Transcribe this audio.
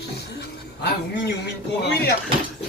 아, 우민이, 우민 또. 우민이야.